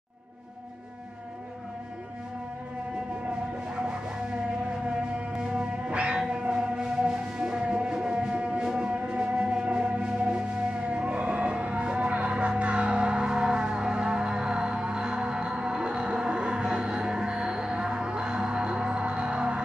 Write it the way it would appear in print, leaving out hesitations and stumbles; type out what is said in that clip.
(no speech)